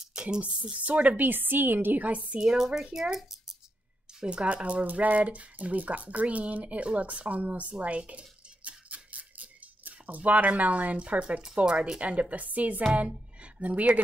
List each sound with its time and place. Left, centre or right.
0.1 s a woman's voice: centre
2.8 s speech: centre
4.2 s a woman's voice: centre